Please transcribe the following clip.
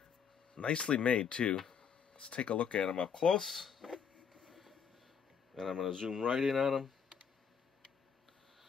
Nicely made, too. Let's take a look at them up close. And I'm going to zoom right in on them.